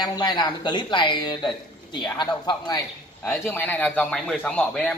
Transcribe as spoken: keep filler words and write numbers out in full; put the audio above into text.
Em hôm nay làm cái clip này để tỉa hạt đậu phộng này. Đấy, chiếc máy này là dòng máy mười sáu mỏ bên em.